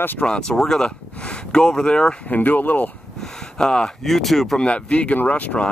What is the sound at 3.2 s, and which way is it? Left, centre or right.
Speech, centre.